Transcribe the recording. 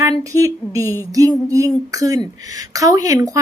ที่ดียิ่งยิ่งขึ้น เขาเห็นความ